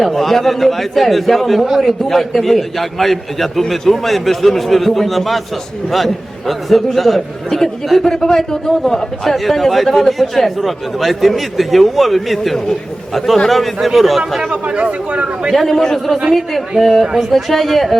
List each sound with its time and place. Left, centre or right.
0.0 s a man's voice: centre
6.5 s speech: centre
8.0 s a man's voice: centre
14.5 s a man's voice: right
15.5 s speech: centre
15.8 s a man's voice: centre
16.3 s speech: centre